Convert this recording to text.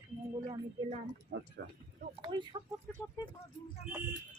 মঙ্গলে আমি গেলাম। আচ্ছা। তো ওই সব করতে করতে পুরো দিনটা আমার।